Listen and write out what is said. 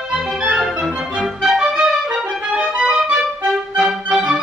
(no speech)